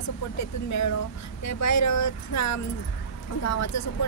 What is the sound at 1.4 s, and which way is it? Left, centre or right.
A woman's voice, left.